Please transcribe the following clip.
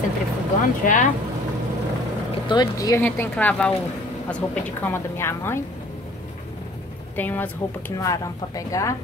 Centrifugando já. Porque todo dia a gente tem que lavar as roupas de cama da minha mãe. Tem umas roupas aqui no arame pra pegar.